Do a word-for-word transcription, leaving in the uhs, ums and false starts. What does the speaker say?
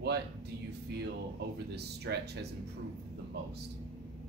What do you feel over this stretch has improved the most?